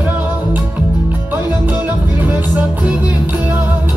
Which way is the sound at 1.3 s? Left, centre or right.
Right.